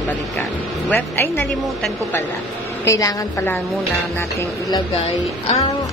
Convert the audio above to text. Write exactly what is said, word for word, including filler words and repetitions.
Balikan. Web, ay nalimutan ko pala. Kailangan pala muna natin ilagay ang